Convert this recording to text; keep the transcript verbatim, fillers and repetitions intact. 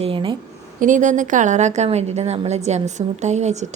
ചെയ്യണേ. ഇനി ഇതൊന്ന് കളറാക്കാൻ വേണ്ടിയിട്ട് നമ്മൾ ജെംസ് മുട്ടായി വെച്ചിട്ട്.